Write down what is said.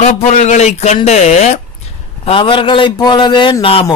புறப்பொருள்களைக் கண்டு அவர்களைப் போலவே நாமும்.